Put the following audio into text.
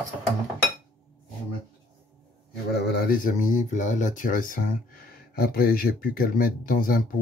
Et voilà, voilà les amis, voilà la tire-essaim. Après, j'ai plus qu'à le mettre dans un pot.